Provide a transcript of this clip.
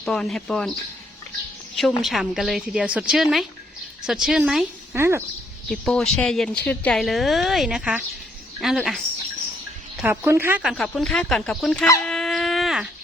ป้อนให้ป้อน ชุ่มฉ่ำกันเลยทีเดียวสดชื่นไหม สดชื่นไหมนะลูกปิโป้แช่เย็นชื่นใจเลยนะคะ อ่ะลูกอ่ะ ขอบคุณค่าก่อนขอบคุณค่าก่อนขอบคุณค่ะ